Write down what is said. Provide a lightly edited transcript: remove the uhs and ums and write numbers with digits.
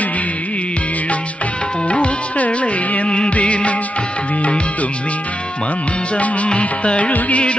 വീഴും പൂക്കളെ എന്തിനു വീണ്ടും നീ മന്ദം തഴുകിടുന്നു.